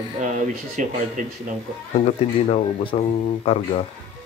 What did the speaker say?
Which is yung cartridge lang po. Hanggat hindi nauubos ang karga.